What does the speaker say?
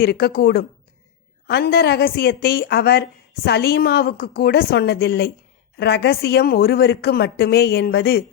இருக்கக்கூடும். அந்த ரகசியத்தை அவர் சலீமாவுக்கு கூட சொன்னதில்லை. ரகசியம் ஒருவருக்கு மட்டுமே என்பது.